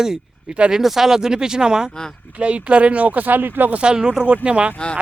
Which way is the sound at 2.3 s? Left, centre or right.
Right.